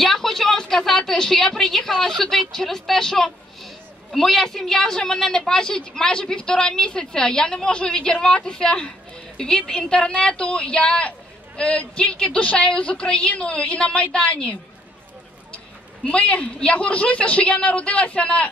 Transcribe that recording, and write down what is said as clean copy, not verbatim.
Я хочу вам сказати, що я приїхала сюди через те, що моя сім'я вже мене не бачить майже 1,5 місяця. Я не можу відірватися від інтернету. Я тільки душею з Україною і на Майдані. Я горжуся, що я народилася на